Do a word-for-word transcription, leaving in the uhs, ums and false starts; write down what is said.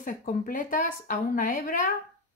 Luces completas a una hebra